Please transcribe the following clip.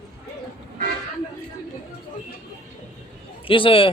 কিসে?